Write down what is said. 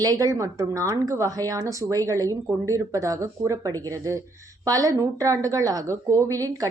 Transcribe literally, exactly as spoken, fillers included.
நிலைகள் மற்றும் நான்கு வகையான சுவைகளையும் கொண்டிருப்பதாக கூறப்படுகிறது. பல நூற்றாண்டுகளாக கோவிலின்.